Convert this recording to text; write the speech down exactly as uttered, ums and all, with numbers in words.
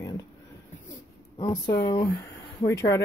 And also, we try to